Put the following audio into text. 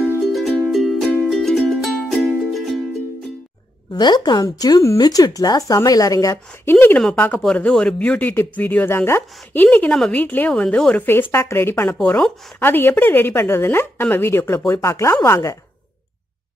Welcome to மிச்சுட்லா சமையலறைங்க. இன்னைக்கு நம்ம பார்க்க போறது ஒரு beauty tip video தாங்க. இன்னைக்கு நம்ம வீட்லயே வந்து ஒரு face pack ready பண்ண போறோம். அது எப்படி ரெடி பண்றதுன்னு நம்ம வீடியோக்குள்ள போய் பார்க்கலாம் வாங்க.